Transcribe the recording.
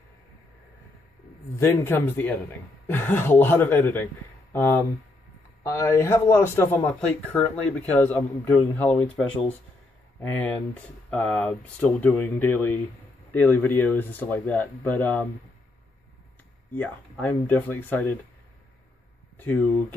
Then comes the editing. A lot of editing. I have a lot of stuff on my plate currently because I'm doing Halloween specials and still doing daily videos and stuff like that. But yeah, I'm definitely excited to